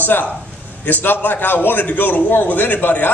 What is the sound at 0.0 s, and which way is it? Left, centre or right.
A man's voice, left.